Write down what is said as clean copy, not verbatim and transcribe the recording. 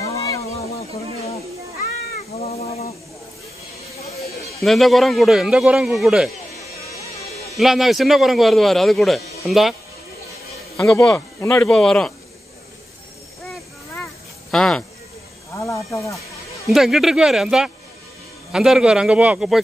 இந்த குரங்கு கொடு, இந்த குரங்கு கொடு. இல்லை அந்த சின்ன குரங்கு வருது வாரு, அது கொடு. இந்தா அங்கே போ, முன்னாடி போ, வரோம். ஆ இந்த இங்கிட்டு இருக்கு வாரு, அந்த இருக்கு வாரு, அங்கே போ, அங்கே போய்.